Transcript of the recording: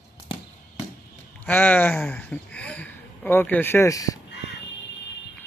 হ্যাঁ, ওকে, শেষ।